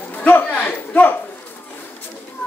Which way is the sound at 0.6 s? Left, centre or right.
Left.